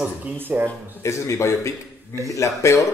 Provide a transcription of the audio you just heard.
Unos 15 años. Ese es mi biopic. La peor.